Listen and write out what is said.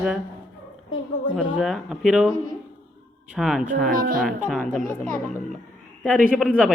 जा, वर जा, फिरव. छान छान छान छान. जमलं जमलं जमलं जमलं. त्या रेषेपर्यंत जा.